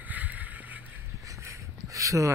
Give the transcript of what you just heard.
So.